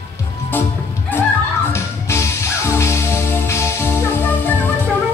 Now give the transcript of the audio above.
(no speech)